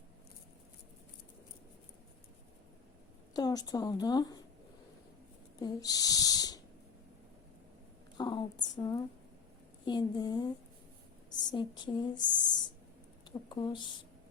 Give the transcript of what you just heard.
4 oldu. 5, 6, 7, 8, 9.